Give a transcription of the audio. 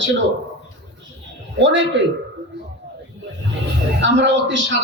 ছিল অনেকে আমরা অতি।